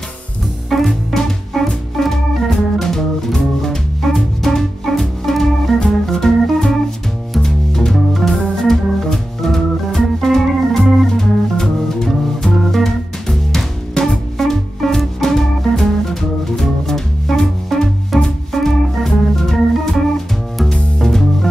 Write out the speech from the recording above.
(no speech)